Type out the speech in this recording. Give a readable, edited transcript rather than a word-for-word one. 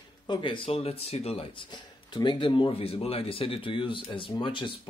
Okay, so let's see the lights. To make them more visible, I decided to use as much as